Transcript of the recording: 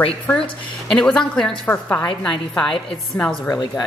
Grapefruit, and it was on clearance for $5.95. It smells really good.